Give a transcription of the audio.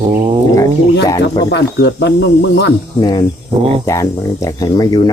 โอ้ ปู่ย้ายกลับมาบ้านเกิดบ้านเมืองเมืองนอน แม่น โอ้ อาจารย์เพิ่นอยากให้มาอยู่